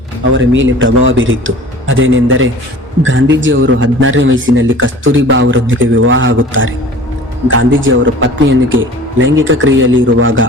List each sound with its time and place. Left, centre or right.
0.3 s speech: right